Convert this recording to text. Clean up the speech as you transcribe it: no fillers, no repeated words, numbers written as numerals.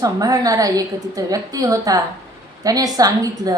सांभाळणारा एक तिथं व्यक्ती होता. त्याने सांगितलं.